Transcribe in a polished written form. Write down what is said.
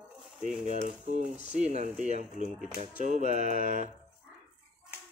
Tinggal fungsi nanti yang belum kita coba.